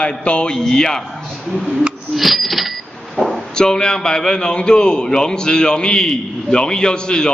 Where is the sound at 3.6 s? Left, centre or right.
Centre.